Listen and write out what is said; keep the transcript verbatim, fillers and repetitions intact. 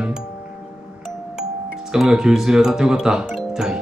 ふつかめが休日に当たってよかった。痛い。